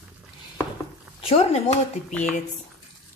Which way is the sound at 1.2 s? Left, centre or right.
Left.